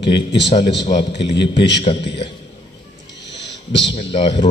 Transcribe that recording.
के इसाले सवाब के लिए पेश कर दिया है। बिस्मिल्लाह।